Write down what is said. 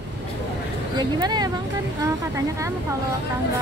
Ya gimana ya Bang, kan katanya kan kalau tanggal